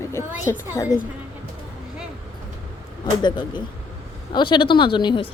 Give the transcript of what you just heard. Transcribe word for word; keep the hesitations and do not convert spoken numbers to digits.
এক সেট খাওয়া দেখি। ওই দেখো গিয়ে, অবশ্য এটা তোমার জন্যই হয়েছে।